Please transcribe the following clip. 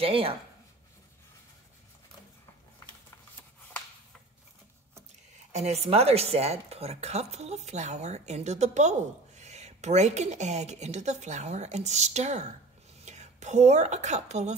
Jam. And his mother said, put a cupful of flour into the bowl. Break an egg into the flour and stir. Pour a cupful of